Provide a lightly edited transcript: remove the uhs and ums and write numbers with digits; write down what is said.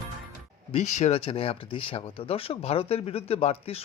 বিশ্ব রচনায় আপনাদের স্বাগত। দর্শক, ভারতের বিরুদ্ধে বাড়তি